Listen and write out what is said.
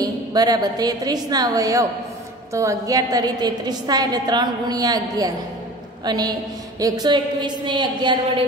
બરાબર 33ના અવયવ, તો 11 તરી 33 થાય એટલે 3 ગુણ્યા 11. અને 121ને 11 વડે.